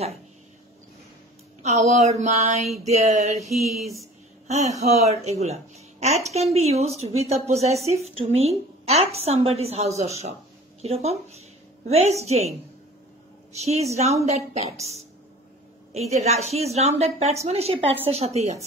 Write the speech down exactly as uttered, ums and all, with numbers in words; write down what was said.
Our, my, their, his, হ্যাঁ, হার, এগুলা। At can be used with a possessive to mean at somebody's house or shop. কিরকম? Where's Jane? She is round at Pat's. এই যে she is round at Pat's মানে সে প্যাটসের সাথেই আছে।